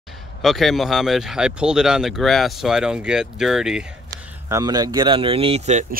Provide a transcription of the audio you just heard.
Okay, Mohammed, I pulled it on the grass so I don't get dirty. I'm gonna get underneath it and